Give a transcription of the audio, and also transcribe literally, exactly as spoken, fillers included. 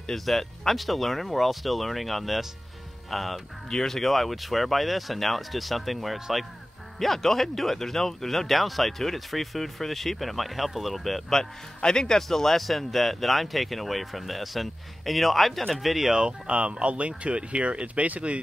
is that I'm still learning. We're all still learning on this. Uh, years ago, I would swear by this, and now it's just something where it's like, yeah, go ahead and do it. There's no there's no downside to it. It's free food for the sheep, and it might help a little bit. But I think that's the lesson that, that I'm taking away from this. And, and you know, I've done a video. Um, I'll link to it here. It's basically